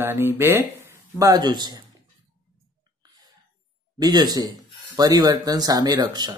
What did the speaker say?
બે બાજુ છે. બીજો છે પરિવર્તન સામે રક્ષણ.